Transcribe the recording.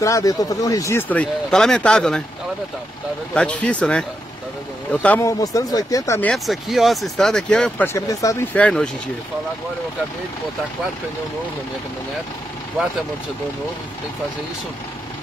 Estrada, eu tô fazendo um registro aí. Tá lamentável, né? Tá lamentável, tá vergonhoso. Tá difícil, né? Tá vergonhoso. Eu tava mostrando os 80 metros aqui, ó, essa estrada aqui é praticamente a estrada do inferno hoje em dia. Vou falar agora, eu acabei de botar 4 pneus novos na minha caminhonete, 4 amortecedor novo, tem que fazer isso.